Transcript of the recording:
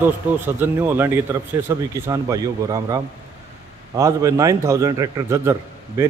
दोस्तों, सज्जन new Holland की तरफ से सभी किसान भाइयों को राम राम। आज भाई 9000 ट्रैक्टर झज्जर।